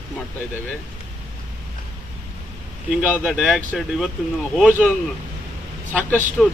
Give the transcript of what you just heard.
ಮಾಡ್ತಾ ಇದ್ದೇವೆ. ಇಂಗಾಲದ ಡೈಆಕ್ಸೈಡ್ ಇವತ್ತಿನ ಓಜೋನ್ ಸಾಕಷ್ಟು.